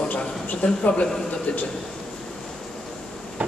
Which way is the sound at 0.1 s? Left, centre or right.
Left.